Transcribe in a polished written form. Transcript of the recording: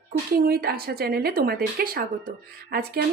Cooking with আশা চ্যানেলে তোমাদেরকে স্বাগত। আজকে আমি